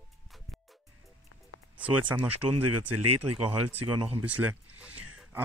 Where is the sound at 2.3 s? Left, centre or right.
Right.